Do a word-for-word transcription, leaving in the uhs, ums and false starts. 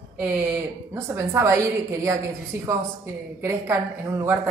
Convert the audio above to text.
Eh, no se pensaba ir, quería que sus hijos eh, crezcan en un lugar tan